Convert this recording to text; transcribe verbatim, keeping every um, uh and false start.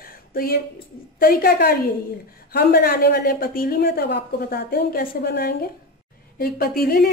तो ये तरीकाकार यही है। हम बनाने वाले हैं पतीली में, तो अब आपको बताते हैं हम कैसे बनाएंगे। एक पतीली ले।